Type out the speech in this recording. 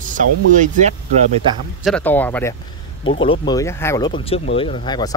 60Z R18 rất là to và đẹp. 4 quả lốp mới nhá, hai quả lốp đằng trước mới rồi hai quả sau.